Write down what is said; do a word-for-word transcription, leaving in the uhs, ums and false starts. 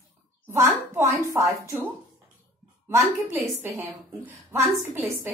One point five two, one के place पे है, वंस के प्लेस पे।